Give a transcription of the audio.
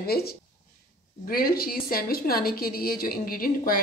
Grilled cheese sandwich बनाने के लिए जो इंग्रेडिएंट रिक्वायर्ड।